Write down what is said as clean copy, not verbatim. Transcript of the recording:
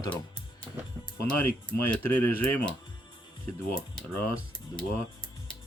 Фонарик має три режими. Чи два. Раз, два.